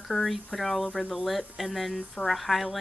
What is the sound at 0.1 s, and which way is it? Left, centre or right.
Speech, right.